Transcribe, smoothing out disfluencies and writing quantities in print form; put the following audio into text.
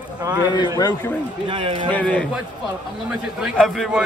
Very welcoming. Very everyone.